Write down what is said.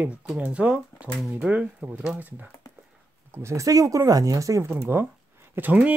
묶으면서 정리를 해보도록 하겠습니다. 묶으면서 세게 묶는 거 아니에요. 세게 묶는 거. 정리.